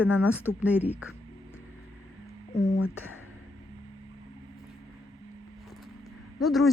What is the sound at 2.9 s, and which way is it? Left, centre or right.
Speech, left.